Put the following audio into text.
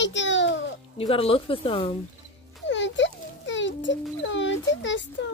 You gotta look for some.